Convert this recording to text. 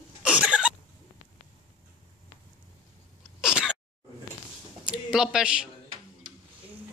Bloppers.